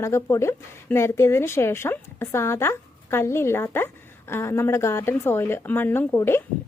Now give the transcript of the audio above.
ചാണകപ്പൊടിയും നിരത്തിയതിന് ശേഷം സാധാ കല്ലില്ലാത്ത നമ്മുടെ ഗാർഡൻ സോയിൽ മണ്ണും കൂടി